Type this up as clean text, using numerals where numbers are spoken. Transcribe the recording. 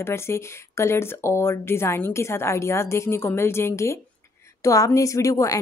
से कलर्स और डिज़ाइनिंग के साथ आइडियाज़ देखने को मिल जाएंगे। तो आपने इस वीडियो को।